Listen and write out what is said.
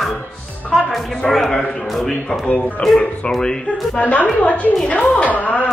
Caught on camera. Sorry guys, you're a loving couple. I'm sorry. My mommy watching, you know.